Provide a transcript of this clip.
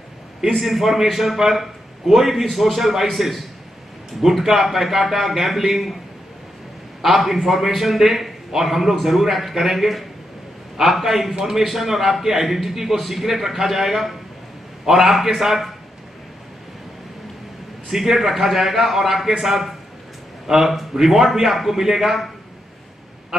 इस इंफॉर्मेशन पर कोई भी सोशल वाइसेस, गुटखा, पैकाटा, गैम्बलिंग, आप इंफॉर्मेशन दें और हम लोग जरूर एक्ट करेंगे। आपका इंफॉर्मेशन और आपके आइडेंटिटी को सीक्रेट रखा जाएगा और आपके साथ सीक्रेट रखा जाएगा और आपके साथ रिवॉर्ड भी आपको मिलेगा।